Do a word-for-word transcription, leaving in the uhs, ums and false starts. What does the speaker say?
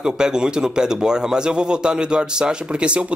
Que eu pego muito no pé do Borja, mas eu vou votar no Eduardo Sasha, porque se eu puder